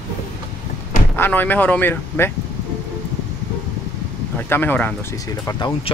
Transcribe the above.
Ah, no, ahí mejoró, mira, ¿ves? Ahí está mejorando, sí, le faltaba un chorro.